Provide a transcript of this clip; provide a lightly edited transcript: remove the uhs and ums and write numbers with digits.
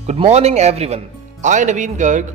Good morning everyone. I, Naveen Garg,